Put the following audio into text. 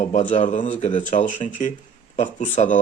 Bacardığınız qədər çalışın ki, bax bu.